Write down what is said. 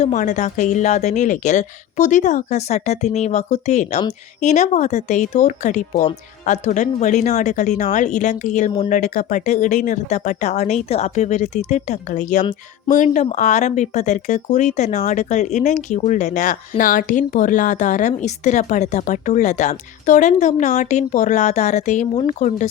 போதுமானதாக இல்லாத நிலையில் புதிதாக சட்டத்தினை வகுத்தேனும் இனவாதத்தை தோற்கடிப்போம். அத்துடன் வெளிநாடுகளினால் இலங்கையில் முன்னெடுக்கப்பட்டு இடைநிறுத்தப்பட்ட அனைத்து அபிவிருத்தி திட்டங்களையும் மீண்டும் ஆரம்பிப்பதற்கு குறித்த நாடுகள் இணங்கியுள்ளன. நாட்டின் பொருளாதாரம் ஸ்திரப்படுத்தப்பட்டுள்ளது. தொடர்ந்தும் நாட்டின் பொருளாதாரத்தை முன்கொண்டு